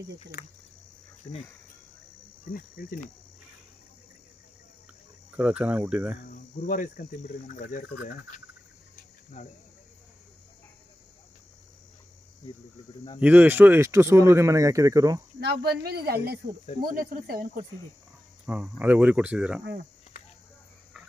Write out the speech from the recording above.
ಚಿನ್ನಿ ಚಿನ್ನಿ ಹೇಳ್ತೀನಿ. ಕರ ಚೆನ್ನಾಗಿ ಹುಟ್ಟಿದೆ. ಗುರುವಾರ ಇಸ್ಕೊಂತೀನಿ ಬಿಡ್ರಿ, ನಮ್ಗೆ ರಜೆ ಇರ್ತದೆ ನಾಳೆ. ಇರ್ಲಿ ಇರ್ಲಿ ಬಿಡ್ರಿ. ನಾನು ಇದು ಎಷ್ಟು ಸೂಲು ನಿಮ್ಮ ಮನೆಗೆ ಹಾಕಿದೆ ಕರು? ನಾವು ಬಂದ್ಮೇಲೆ ಇದು ಎರಡನೇ ಸೂಲು, ಮೂರನೇ ಸೂಲು 7 ಕೊಡ್ಸಿದ್ದೀವಿ. ಹಾಂ, ಅದೇ ಊರಿಗೆ ಕೊಡಿಸಿದ್ದೀರಾ? ಹ್ಞೂ.